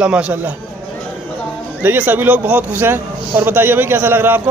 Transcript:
माशाल्लाह। देखिए सभी लोग बहुत खुश हैं। और बताइए भाई कैसा लग रहा है आपको?